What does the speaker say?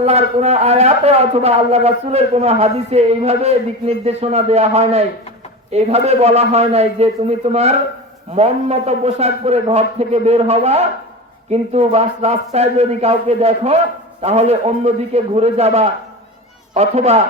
আল্লাহর কোন আয়াতে অথবা আল্লাহ রাসূলের কোন হাদিসে এইভাবে দিক নির্দেশনা দেয়া হয় নাই, এইভাবে বলা হয় নাই যে তুমি তোমার মন মতো পোশাক পরে ঘর থেকে বের হবা, কিন্তু রাস্তায় যদি কাউকে দেখো তাহলে অন্যদিকে ঘুরে যাবা, অথবা।